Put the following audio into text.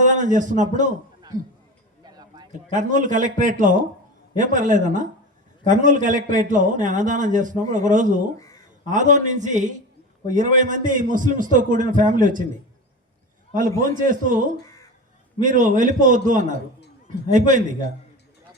అన్నదానం చేస్తున్నప్పుడు కర్నూలు కలెక్టరేట్లో, ఏ పర్లేదన్నా, కర్నూలు కలెక్టరేట్లో నేను అన్నదానం చేస్తున్నప్పుడు ఒకరోజు ఆదోని నుంచి 20 మంది ముస్లిమ్స్తో కూడిన ఫ్యామిలీ వచ్చింది. వాళ్ళు ఫోన్ చేస్తూ మీరు వెళ్ళిపోవద్దు అన్నారు. అయిపోయింది ఇక.